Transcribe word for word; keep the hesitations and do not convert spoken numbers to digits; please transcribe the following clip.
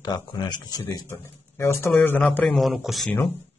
Tako nešto će da ispadne. E, ostalo je još da napravimo onu kosinu.